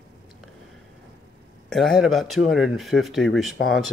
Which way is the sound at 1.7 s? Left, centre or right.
Centre.